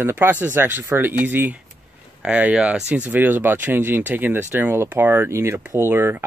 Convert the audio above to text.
And the process is actually fairly easy. I seen some videos about changing, taking the steering wheel apart. You need a puller.